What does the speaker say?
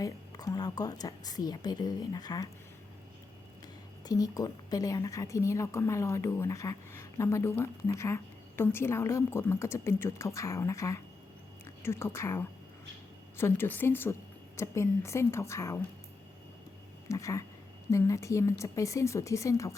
ของเราก็จะเสียไปเลยนะคะ ทีนี้กดไปแล้วนะคะ ทีนี้เราก็มารอดูนะคะ เรามาดูว่านะคะ ตรงที่เราเริ่มกดมันก็จะเป็นจุดขาวๆนะคะ จุดขาวๆ ส่วนจุดสิ้นสุดจะเป็นเส้นขาวๆนะคะ1 นาทีมันจะไปสิ้นสุดที่เส้นข